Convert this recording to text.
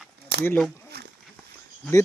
Ilog. Dito.